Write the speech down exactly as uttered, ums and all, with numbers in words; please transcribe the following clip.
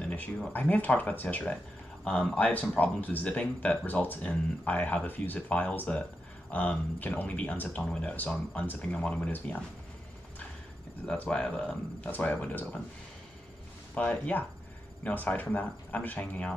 An issue. I may have talked about this yesterday. Um, I have some problems with zipping that results in I have a few zip files that um, can only be unzipped on Windows, so I'm unzipping them on a Windows V M. That's why I have um, that's why I have Windows open. But yeah, you know, aside from that, I'm just hanging out.